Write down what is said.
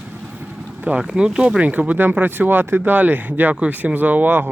Так, ну добренько, будемо працювати далі. Дякую всім за увагу.